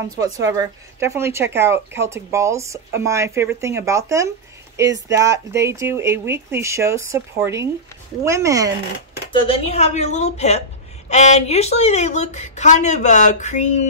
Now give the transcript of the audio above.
Whatsoever. Definitely check out Celtic Ballz. My favorite thing about them is that they do a weekly show supporting women. So then you have your little pip, and usually they look kind of a cream.